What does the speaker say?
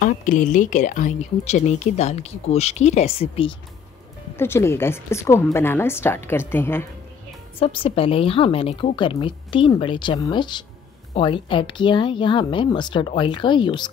आपके लिए लेकर आई हूँ चने की दाल की गोश्त की रेसिपी। तो चलिए गाइस, इसको हम बनाना स्टार्ट करते हैं। सबसे पहले यहाँ मैंने कुकर में 3 बड़े चम्मच ऑयल ऐड किया है। यहाँ मैं मस्टर्ड ऑयल का यूज़।